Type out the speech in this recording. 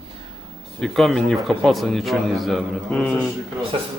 И камень не вкопаться, ничего нельзя, блин. Це ж якраз.